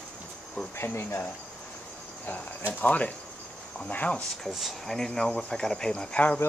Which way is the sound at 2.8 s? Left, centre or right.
Left.